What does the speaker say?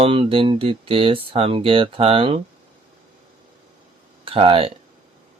দিনটিতে সামগেথাং খায়।